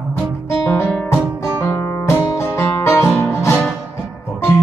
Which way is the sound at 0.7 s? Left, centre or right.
Left.